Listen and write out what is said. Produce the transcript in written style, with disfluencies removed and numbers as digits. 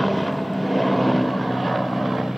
(no speech)